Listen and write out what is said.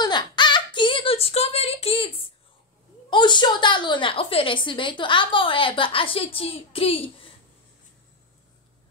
Aqui no Discovery Kids. O show da Luna, oferecimento a Moeba, a gente cria.